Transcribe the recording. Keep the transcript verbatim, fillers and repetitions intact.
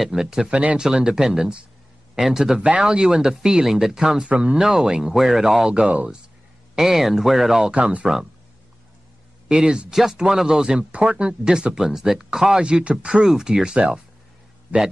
Commitment to financial independence and to the value and the feeling that comes from knowing where it all goes and where it all comes from. It is just one of those important disciplines that cause you to prove to yourself that